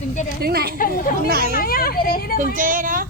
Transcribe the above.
ถึงไหน ถึงไหน ถึงเจนะ